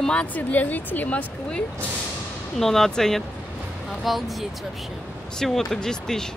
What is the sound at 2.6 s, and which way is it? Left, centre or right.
Speech, centre.